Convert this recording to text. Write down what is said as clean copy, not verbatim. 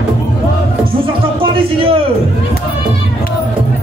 Je vous entends pas, les Igneux.